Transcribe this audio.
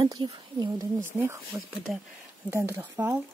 І один із них ось буде дендрофал.